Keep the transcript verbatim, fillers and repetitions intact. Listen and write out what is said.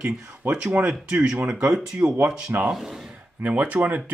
What you wanna do is you wanna go to your watch now, and then what you wanna do